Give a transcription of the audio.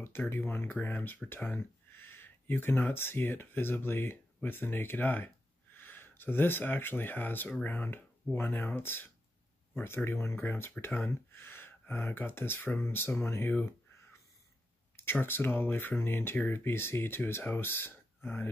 31 grams per ton. You cannot see it visibly with the naked eye. So this actually has around 1 ounce or 31 grams per ton. I got this from someone who trucks it all the way from the interior of BC to his house.